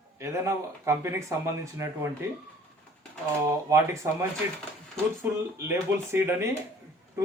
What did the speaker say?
ఏదైనా కంపెనీకి సంబంధించినటువంటి వాటికి సంబంధించి truthful label seed అని.